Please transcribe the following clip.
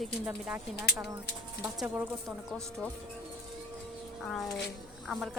কিন্তু আমি রাখি না, কারণ বাচ্চা বড় করতে অনেক কষ্ট। আর আমার।